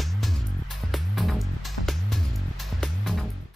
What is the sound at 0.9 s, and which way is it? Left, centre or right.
Music, centre.